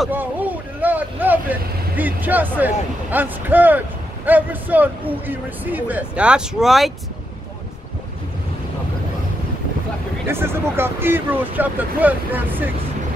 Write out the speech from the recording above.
For who the Lord loveth, he chasteneth and scourge every son who he receiveth. That's right. This is the book of Hebrews chapter 12 verse 6.